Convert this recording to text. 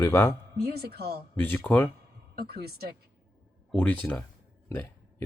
노래방, Music hall. 뮤지컬, Acoustic. 오리지널. 네.